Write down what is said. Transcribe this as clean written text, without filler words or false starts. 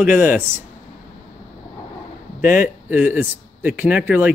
Look at this. That is a connector like